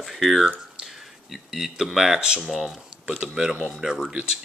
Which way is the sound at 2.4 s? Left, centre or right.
Centre.